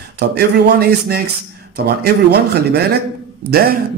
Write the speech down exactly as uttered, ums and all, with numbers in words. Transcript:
طب everyone إيه snacks؟ طبعا everyone خلي بالك ده.